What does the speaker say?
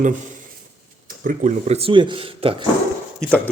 Прикольно працює. Так. І так,